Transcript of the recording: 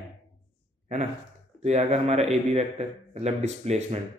है ना। तो ये आ गया हमारा AB vector, मतलब डिस्प्लेसमेंट।